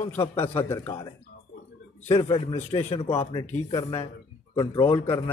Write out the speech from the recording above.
कौन सा पैसा दरकार है? सिर्फ एडमिनिस्ट्रेशन को आपने ठीक करना है, कंट्रोल करना।